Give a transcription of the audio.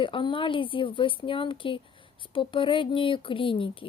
Аналізів веснянки з попередньої клініки.